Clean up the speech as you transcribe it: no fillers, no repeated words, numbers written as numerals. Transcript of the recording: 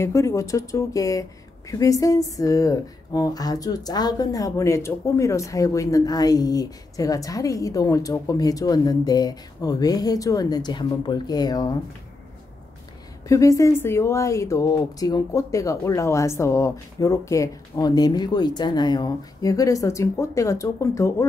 그리고 저쪽에 퓨베센스 아주 작은 화분에 쪼꼬미로 살고 있는 아이, 제가 자리 이동을 조금 해 주었는데 왜 해 주었는지 한번 볼게요. 퓨베센스 요 아이도 지금 꽃대가 올라와서 요렇게 내밀고 있잖아요. 예, 그래서 지금 꽃대가 조금 더